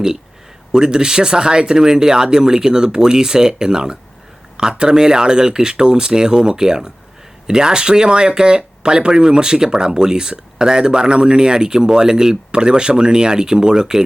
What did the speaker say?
ഒരു ദൃശ്യസഹായത്തിന് വേണ്ടി ആദ്യം വിളിക്കുന്നത് പോലീസെ എന്നാണ്. അത്രമേൽ ആളുകൾക്ക് ഇഷ്ടവും സ്നേഹവുമൊക്കെയാണ്. രാഷ്ട്രീയമായൊക്കെ പലപ്പോഴും വിമർശിക്കപ്പെടാം പോലീസ്. അതായത് ഭരണമുന്നണിയെ അടിക്കുമ്പോൾ അല്ലെങ്കിൽ പ്രതിപക്ഷ മുന്നണിയെ അടിക്കുമ്പോഴൊക്കെ.